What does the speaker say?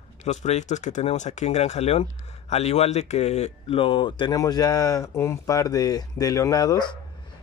Los proyectos que tenemos aquí en Granja León, al igual de que lo tenemos ya un par de leonados.